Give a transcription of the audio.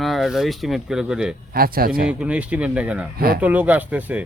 এটা এস্টিমেট করে করে। আচ্ছা আচ্ছা। কোনো এস্টিমেট না কেন, যত লোক আসতেছে।